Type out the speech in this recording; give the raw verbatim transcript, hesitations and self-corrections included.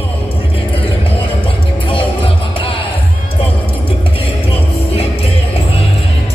Early morning, wipe the cold out my eyes. Phone through the fifth, no sleep, damn.